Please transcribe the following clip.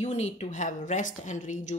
You need to have rest and rejuvenation.